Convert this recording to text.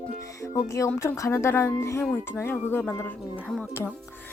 거기에 엄청 가느다란 세모 있잖아요. 그걸 만들어줍니다. 삼각형.